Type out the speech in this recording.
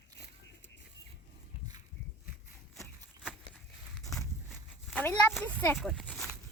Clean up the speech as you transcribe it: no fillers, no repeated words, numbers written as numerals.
আমি লাভ দিচ্ছি এখন।